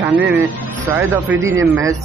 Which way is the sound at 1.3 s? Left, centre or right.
Right.